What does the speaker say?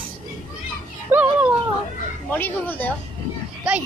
What are you over there? Guys.